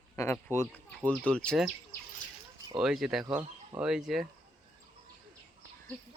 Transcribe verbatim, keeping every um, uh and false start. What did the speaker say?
হ্যাঁ, ফুল ফুল তুলছে। ওই যে দেখো, ওই যে।